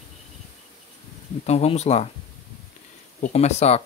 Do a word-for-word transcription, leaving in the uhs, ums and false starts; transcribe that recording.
Então vamos lá. Vou começar.